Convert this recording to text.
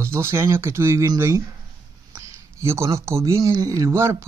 Los 12 años que estuve viviendo ahí, yo conozco bien el lugar.